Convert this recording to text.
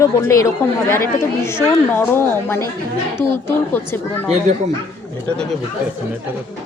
বললো এরকম হবে। আর এটা তো ভীষণ নরম, মানে তুলতুল করছে পুরো নরম। এটা দেখে বুঝতে পারছেন এটা।